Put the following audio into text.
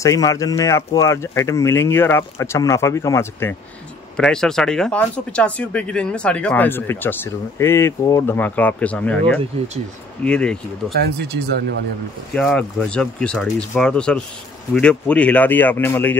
सही मार्जिन में आपको आज आइटम मिलेंगी और आप अच्छा मुनाफा भी कमा सकते हैं। प्राइस सर साड़ी का? 585 रुपए की रेंज में साड़ी का प्राइस। 585 रुपये। एक और धमाका आपके सामने आ गया। देखिए चीज, ये देखिए दोस्तों, फैंसी चीज आने वाली है बिल्कुल। क्या गजब की साड़ी। इस बार तो सर वीडियो पूरी हिला दी आपने, मतलब।